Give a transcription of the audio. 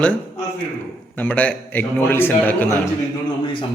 അത്രയേ ഉള്ളൂ. നമ്മുടെ എഗ് നൂഡിൽസ് ഉണ്ടാക്കുന്നതാണ്. 5 മിനിറ്റ് കൊണ്ട് നമ്മൾ ഈ.